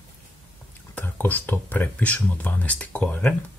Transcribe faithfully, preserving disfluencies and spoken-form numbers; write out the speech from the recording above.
Tako što prepišemo dvanaesti koren.